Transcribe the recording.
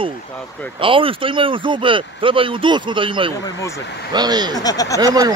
Tako je. A ovi što imaju zube, trebaju dušu da imaju. Nemaju mozak. Nemaju.